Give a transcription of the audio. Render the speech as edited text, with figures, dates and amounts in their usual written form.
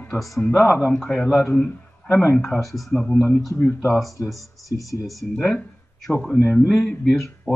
Noktasında Adamkayaların hemen karşısında bulunan iki büyük dağ silsilesinde çok önemli bir